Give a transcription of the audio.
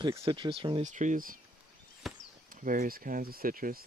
Pick citrus from these trees, various kinds of citrus.